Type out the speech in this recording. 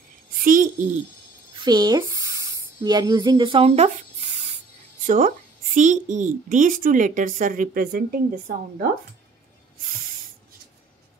C-E, face. We are using the sound of S. So C-E, these two letters are representing the sound of S.